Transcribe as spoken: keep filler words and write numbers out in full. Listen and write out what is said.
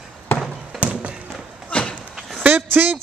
Fifteen.